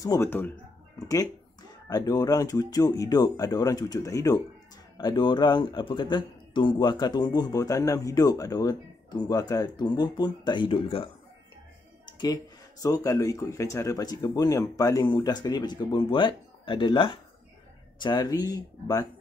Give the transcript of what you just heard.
Semua betul. Okey. Ada orang cucuk hidup, ada orang cucuk tak hidup. Ada orang apa kata tunggu akar tumbuh baru tanam hidup, ada orang tunggu akar tumbuh pun tak hidup juga. Okey. So kalau ikutkan cara Pakcik Kebun, yang paling mudah sekali Pakcik Kebun buat adalah cari